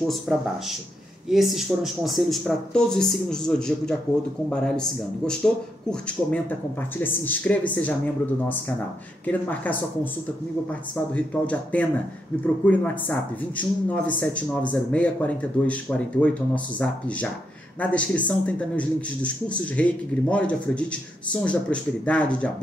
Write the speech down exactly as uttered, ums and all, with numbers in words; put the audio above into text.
Para baixo. E esses foram os conselhos para todos os signos do zodíaco de acordo com o baralho cigano. Gostou? Curte, comenta, compartilha, se inscreva e seja membro do nosso canal. Querendo marcar sua consulta comigo ou participar do Ritual de Atena, me procure no WhatsApp vinte e um nove sete nove zero seis quatro dois quatro oito, é o nosso zap já. Na descrição tem também os links dos cursos de Reiki, Grimório de Afrodite, Sons da Prosperidade, de